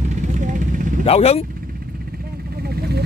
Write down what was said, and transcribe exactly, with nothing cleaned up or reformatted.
Đậu hứng.